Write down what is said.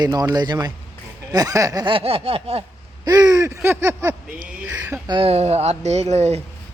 นอนเลยใช่ไหม ดี เออ อัดเด็กเลย